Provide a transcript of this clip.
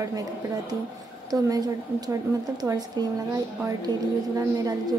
Makeup रहती हूँ। तो मैं मतलब थोड़ा सा क्रीम लगाई और डेली यूज़ वाला मेरा जो।